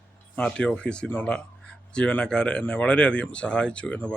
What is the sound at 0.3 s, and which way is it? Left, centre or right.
Speech, centre.